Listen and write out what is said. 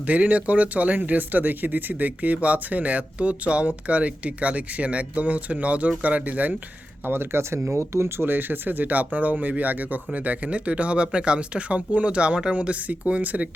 দেরি না করে চলেন ড্রেসটা দেখিয়ে দিচ্ছি। দেখতেই পাচ্ছেন এত চমৎকার একটি কালেকশন, একদম হচ্ছে নজর কাড়া ডিজাইন আমাদের কাছে নতুন চলে এসেছে, যেটা আপনারাও মেবি আগে কখনোই দেখেননি। তো এটা হবে আপনার কামিজটা, সম্পূর্ণ জামাটার মধ্যে সিকোয়েন্সের একটি